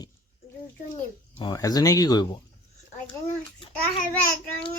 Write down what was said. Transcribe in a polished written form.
দুজনী। অঁ, এজনীয়ে কি কৰিব? এজনী হস্পিটেল আহিব, এজনী।